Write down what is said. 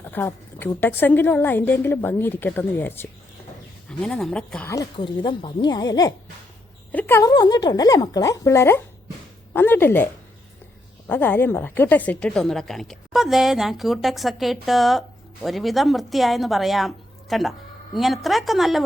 Cutex എങ്കിലും ഉള്ള അതിന്റെയെങ്കിലും ഭംഗി ഇരിക്കട്ടെ എന്ന് വിചാരിച്ചു. അങ്ങനെ നമ്മുടെ കാലൊക്കെ ഒരുവിധം ഭംഗിയായല്ലേ, ഒരു കളർ വന്നിട്ടുണ്ടല്ലേ മക്കളെ, പിള്ളേരെ വന്നിട്ടില്ലേ? ഉള്ള കാര്യം പറ. ക്യൂടെക്സ് ഇട്ടിട്ട് ഒന്നുകൂടെ കാണിക്കാം. അപ്പോൾ അതേ ഞാൻ ക്യൂടെക്സ് ഒക്കെ ഇട്ട് ഒരുവിധം വൃത്തിയായെന്ന് പറയാം. കണ്ടോ, ഇങ്ങനെ ഇത്രയൊക്കെ നല്ല.